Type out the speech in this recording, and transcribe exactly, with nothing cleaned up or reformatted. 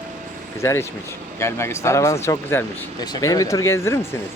Güzel işmiş. Gelmek ister misin? Arabanız çok güzelmiş. Beni bir Teşekkür ederim. tur gezdirir misiniz?